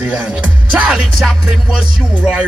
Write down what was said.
Charlie Chaplin was U-Roy.